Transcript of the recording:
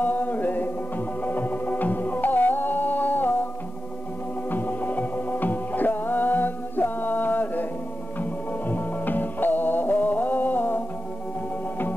Oh, cantare, oh.